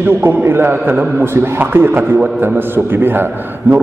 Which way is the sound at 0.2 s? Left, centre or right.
Right.